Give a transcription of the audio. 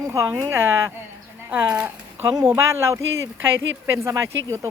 ของหมู่บ้านเราที่ใครที่เป็นสมาชิกอยู่ตรง